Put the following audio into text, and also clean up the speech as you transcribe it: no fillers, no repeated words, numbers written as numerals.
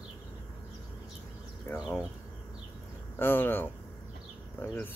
You know, I don't know. I just